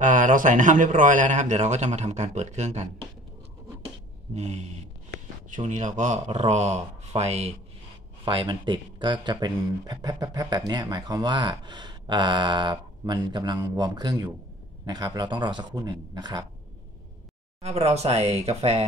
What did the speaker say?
เราใส่น้ำเรียบร้อยแล้วนะครับ เดี๋ยวเราก็จะมาทำการเปิดเครื่องกัน นี่ ช่วงนี้เราก็รอไฟมันติดก็จะเป็นแป๊บๆแป๊บๆแบบนี้หมายความว่า มันกำลังวอร์มเครื่องอยู่นะครับ เราต้องรอสักครู่หนึ่งนะครับ ถ้าเราใส่กาแฟ